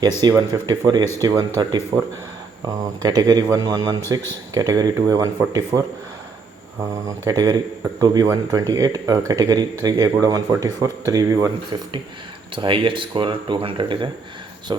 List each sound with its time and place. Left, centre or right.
0.2 s speech: centre
7.3 s speech: centre